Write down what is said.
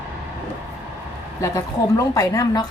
แล้วก็คมลงไปน้ำเนาะ